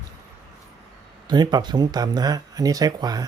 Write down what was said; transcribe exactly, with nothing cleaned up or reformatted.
ตัวนี้ปรับสูงต่ำนะฮะ อันนี้ซ้ายขวา